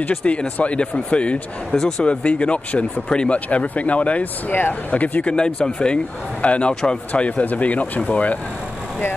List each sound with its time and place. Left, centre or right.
0.1 s a man's voice: centre
1.8 s speech: centre
2.0 s a man's voice: left
4.9 s a man's voice: left
6.7 s speech: centre
7.1 s a man's voice: left